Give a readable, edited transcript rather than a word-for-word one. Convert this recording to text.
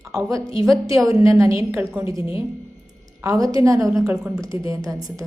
ಇವತ್ತೇ ಅವ್ರನ್ನ ನಾನು ಏನು ಕಳ್ಕೊಂಡಿದ್ದೀನಿ, ಆವತ್ತೇ ನಾನು ಅವ್ರನ್ನ ಕಳ್ಕೊಂಡು ಬಿಡ್ತಿದ್ದೆ ಅಂತ ಅನಿಸುತ್ತೆ.